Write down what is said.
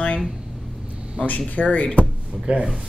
Motion carried. Okay.